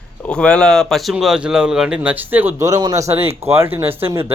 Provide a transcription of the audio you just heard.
ఒకవేళ పశ్చిమ గోదావరి జిల్లా వాళ్ళు కానీ నచ్చితే కొంచెం దూరం ఉన్నా సరే క్వాలిటీ నచ్చితే మీరు.